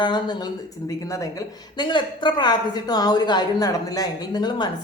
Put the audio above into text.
നിങ്ങൾ ചിന്തിക്കുന്നതെങ്കിൽ, നിങ്ങൾ എത്ര പ്രാർത്ഥിച്ചിട്ടും ആ ഒരു കാര്യം നടന്നില്ല എങ്കിൽ നിങ്ങൾ മനസ്സിൽ